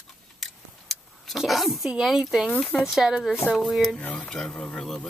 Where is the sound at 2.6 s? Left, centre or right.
Centre.